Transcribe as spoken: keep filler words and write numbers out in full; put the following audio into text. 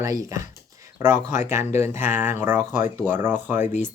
อะไรอีกอะ รอคอยการเดินทาง รอคอยตั๋ว รอคอยวี